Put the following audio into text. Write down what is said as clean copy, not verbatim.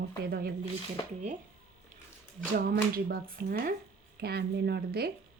Note ஏதோ எழுதி வைக்கிறதுக்கு. ஜாமெண்ட்ரி பாக்ஸுங்க, கேம்லினோடது.